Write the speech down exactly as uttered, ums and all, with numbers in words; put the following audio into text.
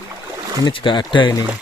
Ini juga ada ini.